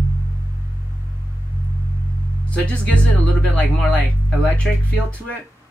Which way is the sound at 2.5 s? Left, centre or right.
Centre.